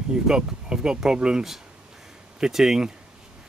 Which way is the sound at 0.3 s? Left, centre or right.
Centre.